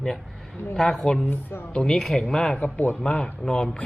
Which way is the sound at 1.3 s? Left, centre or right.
Left.